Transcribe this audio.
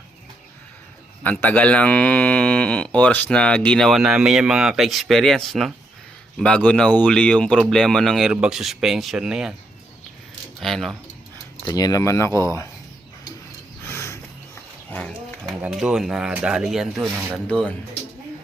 Ang tagal ng oras na ginawa namin yung mga ka-experience, no? Bago nahuli yung problema ng airbag suspension na yan. Ayan, no? Ito nyo naman ako. Ayan, hanggang doon, nadali yan doon, hanggang doon.